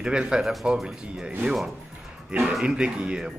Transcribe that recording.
I det velfærd, der prøver vi at give eleverne et indblik i.